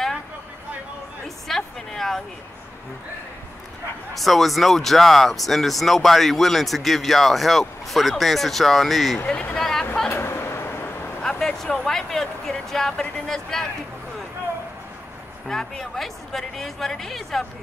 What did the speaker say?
We suffering out here. So it's no jobs and there's nobody willing to give y'all help for the things that y'all need. They're looking at our color. I bet you a white man could get a job better than us black people could. Not being racist, but it is what it is up here.